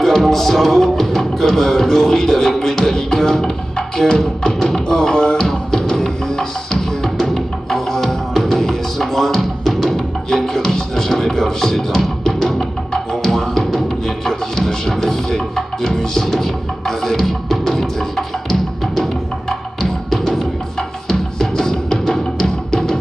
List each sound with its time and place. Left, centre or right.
0.0 s music: centre